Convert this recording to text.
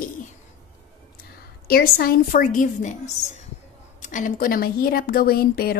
Air sign, forgiveness. Alam ko na mahirap gawin, pero